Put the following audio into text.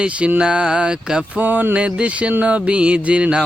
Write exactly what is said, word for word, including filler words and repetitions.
না, কাফন দিস নবীজির নাম।